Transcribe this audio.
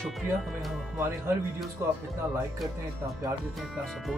शुक्रिया, हमें हमारे हर वीडियोस को आप इतना लाइक करते हैं, इतना प्यार देते हैं, इतना सपोर्ट।